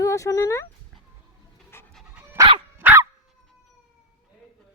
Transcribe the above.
শোনে না।